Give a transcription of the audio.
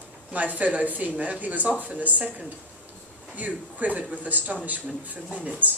My fellow female, he was off in a second. You quivered with astonishment for minutes.